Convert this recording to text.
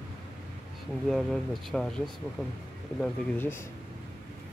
Şimdi diğerlerini de çağıracağız. Bakalım ileride gideceğiz.